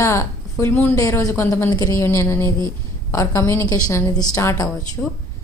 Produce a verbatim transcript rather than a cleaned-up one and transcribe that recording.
Full moon day రోజు కొంతమందికి reunion అనేది are communication అనేది స్టార్ట్ అవ్వచ్చు.